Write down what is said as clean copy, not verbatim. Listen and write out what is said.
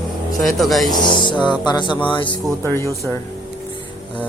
So ito guys, para sa mga scooter user.